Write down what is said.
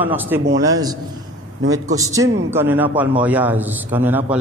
Nou aste bon linz, nou met kostim kan nou ena pou al maryaz, kan nou ena pou al